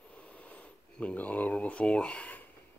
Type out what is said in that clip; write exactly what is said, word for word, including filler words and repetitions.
Been gone over before.